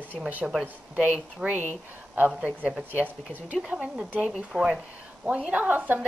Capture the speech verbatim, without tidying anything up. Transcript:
SEMA show, but it's day three of the exhibits, yes, because we do come in the day before. And, well, you know how some